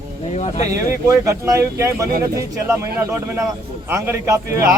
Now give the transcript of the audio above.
એટલે એવી કોઈ ઘટના એવી ક્યાંય બની નથી. છેલ્લા મહિના દોઢ મહિના આંગળી કાપી હોય.